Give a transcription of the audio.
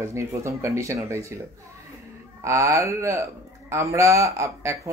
রজনীর প্রথম কন্ডিশন ওটাই ছিল। আর আমরা এখন।